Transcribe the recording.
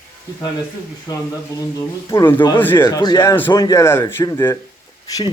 Bir tanesi bu şu anda bulunduğumuz Bulunduğumuz yer. Buraya en son gelelim. Şimdi.